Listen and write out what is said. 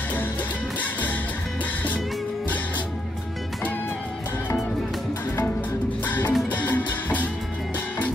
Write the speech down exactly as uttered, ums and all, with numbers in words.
(no speech)